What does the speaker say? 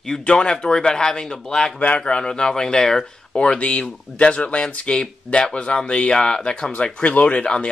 You don't have to worry about having the black background with nothing there, or the desert landscape that was on the that comes like preloaded on the